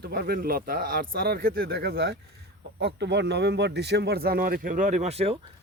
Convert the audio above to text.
পারবেন লতা। আর চারার ক্ষেত্রে দেখা যায় October, November, December, জানুয়ারি, ফেব্রুয়ারি মাসেও।